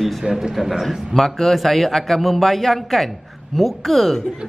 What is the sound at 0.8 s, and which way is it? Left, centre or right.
Speech, centre.